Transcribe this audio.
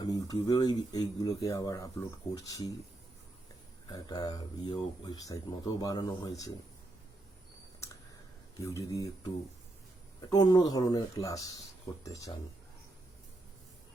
আমি ইউটিউবেও এইগুলোকে আবার আপলোড করছি, একটা ওয়েবসাইট মতো বানানো হয়েছে। কেউ যদি একটু একটু অন্য ধরনের ক্লাস করতে চান।